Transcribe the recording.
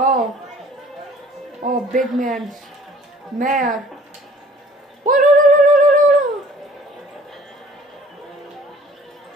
Oh. Oh, big man's mad.